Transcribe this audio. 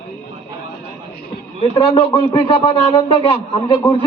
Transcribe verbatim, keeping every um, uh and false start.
मित्रांनो, गुल्फीचा पण आनंद घ्या. आमचे गुरुजी.